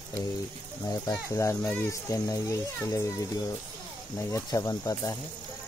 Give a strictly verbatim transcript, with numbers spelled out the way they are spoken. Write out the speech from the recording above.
मेरे पास फिलहाल में अभी स्टैंड नहीं है, इसके लिए भी वीडियो नहीं अच्छा बन पाता है।